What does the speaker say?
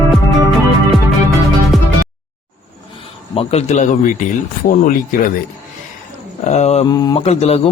மக்கள் திலகம் வீட்டில் ஃபோன் ஒலிக்கிறது. மக்கள் திலகம்.